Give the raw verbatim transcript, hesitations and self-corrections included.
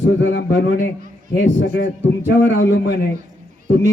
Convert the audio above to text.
सुजलाम बनवणे हे सगळं तुमच्यावर अवलंबून आहे. तुम्ही.